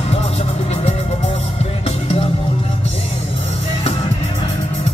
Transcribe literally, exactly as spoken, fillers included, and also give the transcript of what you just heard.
어쩌면 그게 내 모습일지도 몰라.